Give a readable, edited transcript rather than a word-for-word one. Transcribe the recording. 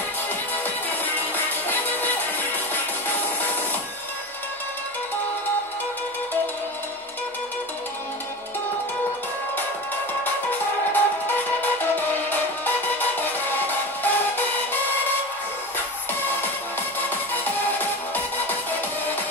(no speech)